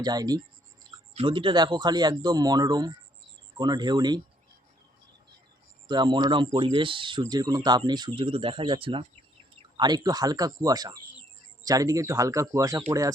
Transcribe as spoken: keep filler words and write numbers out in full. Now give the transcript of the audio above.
যায়নি। নদীটা দেখো খালি একদম মনোরম, কোনো ঢেউ নেই। তো মনোরম পরিবেশ, সূর্যের কোনো তাপ নেই, সূর্যকে তো দেখা যাচ্ছে না। আর একটু হালকা কুয়াশা, চারিদিকে একটু হালকা কুয়াশা পড়ে আছে।